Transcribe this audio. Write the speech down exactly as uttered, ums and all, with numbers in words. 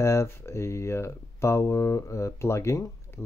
Have a uh, power uh, plugin.